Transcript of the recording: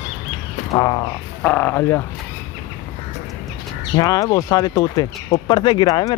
हाँ आ जा। यहाँ है बहुत सारे तोते, ऊपर से गिरा है मेरा।